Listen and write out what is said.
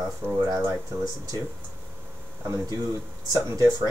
For what I like to listen to. I'm going to do something different.